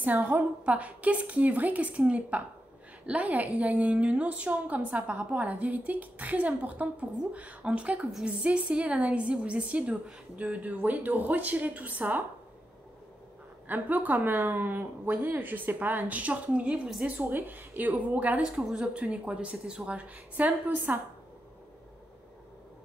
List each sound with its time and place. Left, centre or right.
0.0 s a woman's voice: right
13.7 s a woman's voice: right
17.2 s a woman's voice: right
18.6 s a woman's voice: centre; by 21.0 s right